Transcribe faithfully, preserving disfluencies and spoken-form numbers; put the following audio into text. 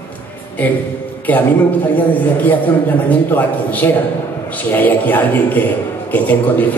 Eh, que a mí me gustaría desde aquí hacer un llamamiento a quien sea, si hay aquí alguien que, que esté en condiciones.